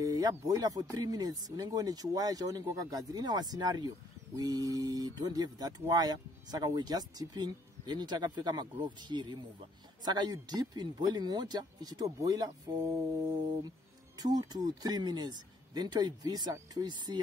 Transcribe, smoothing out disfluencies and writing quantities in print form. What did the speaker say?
Yaboila for 3 minutes, unenge une chiwaya chaunenge wakagadzira. In our scenario, we don't have that wire, saka we just dipping, then takapfeka maglove tichiremova. Saka you dip in boiling water, ichitoboila for 2 to 3 minutes, then toibvisa, toisiya.